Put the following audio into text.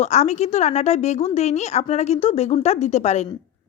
তো আমি কিন্তু রান্নাটায় বেগুন দেইনি, আপনারা কিন্তু বেগুনটা দিতে পারেন।